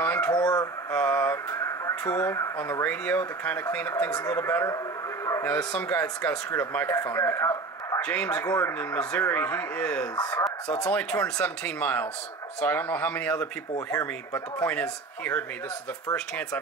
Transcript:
Contour tool on the radio to kind of clean up things a little better. Now there's some guy that's got a screwed up microphone. James Gordon in Missouri, he is. So it's only 217 miles. So I don't know how many other people will hear me, but the point is he heard me. This is the first chance I've